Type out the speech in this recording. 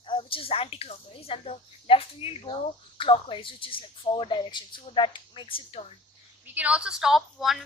which is anti-clockwise, and the left wheel go clockwise, which is like forward direction. So that makes it turn. We can also stop one.